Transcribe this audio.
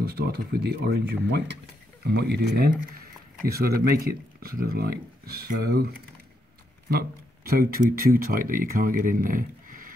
We'll start off with the orange and white, and what you do then, you sort of make it sort of like so, not so too tight that you can't get in there.